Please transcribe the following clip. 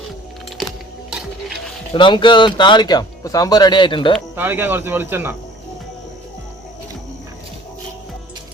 നമുക്ക് താളിക്കാം. ഇപ്പൊ സംഭവം റെഡി ആയിട്ടുണ്ട്. താളിക്കാൻ കുറച്ച് വെളിച്ചെണ്ണ.